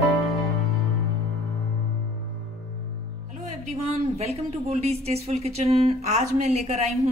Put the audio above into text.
Hello everyone, welcome to Goldy's tasteful kitchen. आज मैं लेकर आई हूँ।